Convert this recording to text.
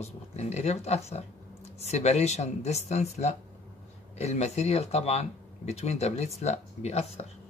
مظبوط، لأن ال area بتأثر. Separation distance لا. ال material طبعا between the plates لا، بيأثر.